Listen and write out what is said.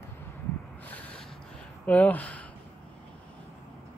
Well,